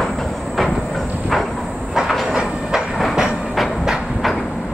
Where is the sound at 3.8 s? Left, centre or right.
Centre.